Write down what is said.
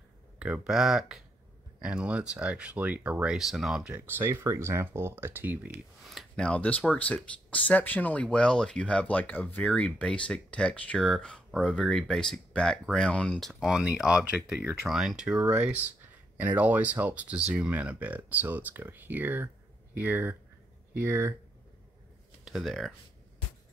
Go back and let's actually erase an object. Say, for example, a TV. Now this works exceptionally well if you have like a very basic texture or a very basic background on the object that you're trying to erase, and it always helps to zoom in a bit. So let's go here, here, here, to there.